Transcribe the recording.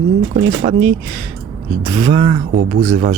Tylko nie spadnij. Dwa łobuzy ważą.